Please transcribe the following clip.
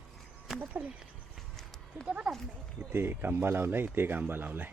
तिथे पण आंबा आहे. इथे एक आंबा लावलाय, इथे एक आंबा लावलाय.